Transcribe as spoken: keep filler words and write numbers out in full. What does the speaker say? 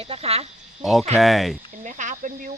นะคะ Okay. เห็นไหมคะ เป็นวิว